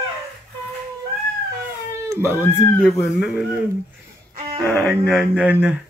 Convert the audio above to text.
M pa konn si m byen pran non mezanmi. Ay, ay, ay, ay.